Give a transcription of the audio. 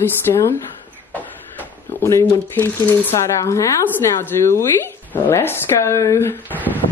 This down. Don't want anyone peeking inside our house now, do we? Let's go.